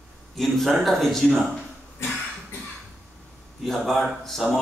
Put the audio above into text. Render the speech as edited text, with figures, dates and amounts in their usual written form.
In front of a Jina, you have got some.